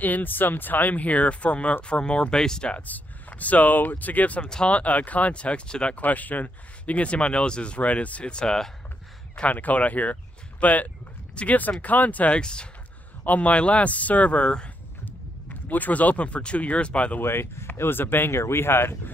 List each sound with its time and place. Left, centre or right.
0.0 s speech: left; by 2.7 s centre
2.7 s speech: left
4.5 s speech: centre
5.9 s speech: left; by 8.7 s centre
9.5 s speech: left
12.4 s speech: centre
13.2 s speech: left
15.7 s speech: left
17.2 s speech: left